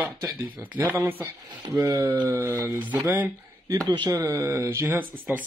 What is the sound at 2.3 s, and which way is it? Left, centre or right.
Speech, right.